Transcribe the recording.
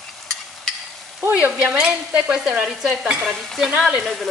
Poi ovviamente questa è una ricetta tradizionale, noi ve lo